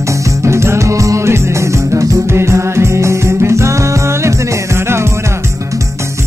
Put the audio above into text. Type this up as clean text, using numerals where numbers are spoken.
Bisaan liftinina dawoda.